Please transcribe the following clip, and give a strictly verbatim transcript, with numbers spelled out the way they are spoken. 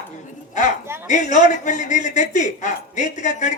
ఆ, నీళ్ళు లోనికి వెళ్ళి నీళ్లు తెచ్చి ఆ. నీట్గా కడిగి.